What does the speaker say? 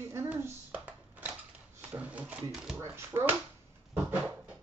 Enters. Start with the Retro.